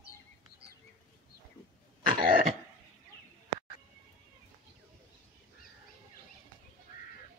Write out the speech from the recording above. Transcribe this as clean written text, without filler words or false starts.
(no speech)